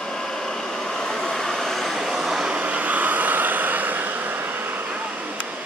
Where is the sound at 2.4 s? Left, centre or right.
Right.